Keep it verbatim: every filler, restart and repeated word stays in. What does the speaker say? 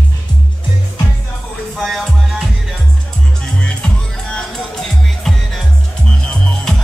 Express about fire man and leaders. Dirty with fur and dirty with feathers. Man a mount.